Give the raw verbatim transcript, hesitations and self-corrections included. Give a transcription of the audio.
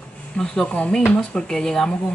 Nos lo comimos porque llegamos con